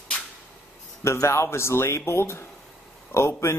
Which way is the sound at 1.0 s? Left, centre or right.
Left.